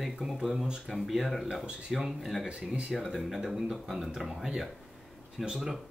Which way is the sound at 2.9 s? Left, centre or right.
Centre.